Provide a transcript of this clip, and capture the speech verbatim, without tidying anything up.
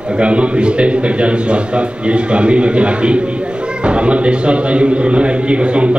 Agama Kristen, pekerjaan swasta, jenis kelamin laki-laki, alamat Desa Tanjung Teruna R T nol empat.